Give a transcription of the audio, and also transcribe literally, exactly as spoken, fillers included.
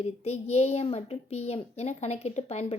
பிரித்து ஏஎம் மற்றும் பிஎம் என கணக்கிட்டு பயன்படுத்த.